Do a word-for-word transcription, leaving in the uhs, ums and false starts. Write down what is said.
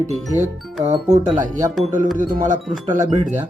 हे एक पोर्टल आहे. या पोर्टलवरती तुम्हाला पृष्ठाला भेट द्या.